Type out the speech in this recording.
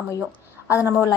அமையும். அதை நம்ம.